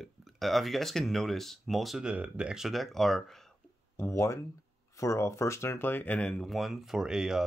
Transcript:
If you guys can notice, most of the extra deck are one for a first turn play and then one for a